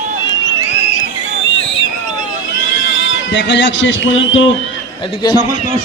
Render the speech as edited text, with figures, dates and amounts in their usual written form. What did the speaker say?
দেখা যাক শেষ পর্যন্ত। এদিকে সকল।